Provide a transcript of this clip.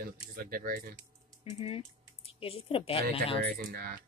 Just like Dead Rising. Mm-hmm. Yeah, just put a bat in my house. Dead Rising.